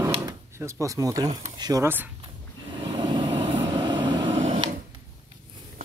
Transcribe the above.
Сейчас посмотрим еще раз.